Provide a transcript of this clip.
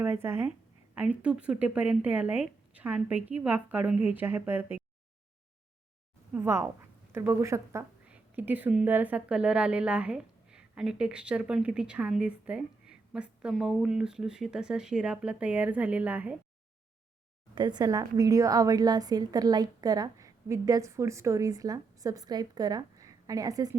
ठेवायचा आहे आणि तूप सुटेपर्यंत याला एक छानपैकी वाफ काढून घ्यायची आहे परत एक. वाव, तर बघू शकता किती सुंदर असा कलर आलेला आहे आणि टेक्स्चर पण किती छान दिसतंय. मस्त मऊ लुसलुशीत असा शिरा आपला तयार झालेला आहे. तर चला, व्हिडिओ आवडला असेल तर लाईक करा, विद्याज फूड स्टोरीजला सबस्क्राईब करा आणि असेच.